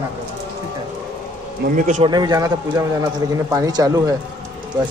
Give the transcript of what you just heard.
ठीक है, मम्मी को छोड़ने भी जाना था, पूजा में जाना था, लेकिन पानी चालू है। तो।